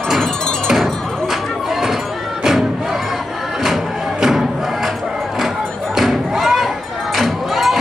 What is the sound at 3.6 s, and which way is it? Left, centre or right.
Music, centre.